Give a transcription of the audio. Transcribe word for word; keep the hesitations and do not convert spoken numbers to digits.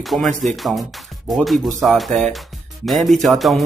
Comments देखता हूँ, बहुत ही गुस्सा आता है। मैं भी चाहता हूँ।